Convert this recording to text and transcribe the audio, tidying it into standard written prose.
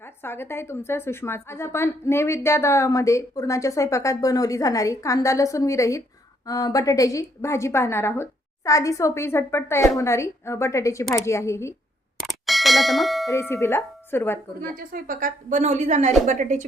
स्वागत आहे तुमचं सुषमा. आज आपण नैवेद्यामध्ये पुरणाच्या स्वयंपाकात बनवली जाणारी कांदा लसूण विरहित बटाट्याची भाजी पाहणार आहोत. साधी सोपी झटपट तयार होणारी बटाट्याची भाजी आहे ही. चला तर मग रेसिपीला सुरुवात करू. पुरणाच्या स्वयंपाकात बनवली जाणारी बटाट्याची.